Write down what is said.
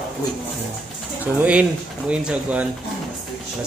So muin sa kuan. Alas.